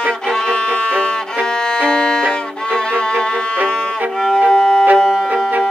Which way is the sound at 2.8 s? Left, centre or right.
Centre.